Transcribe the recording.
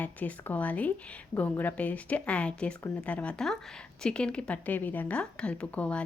Add చేసుకోవాలి. గోంగూర paste add చేసుకున్న తర్వాత చికెన్కి పట్టే విధంగా కలుపుకోవాలి.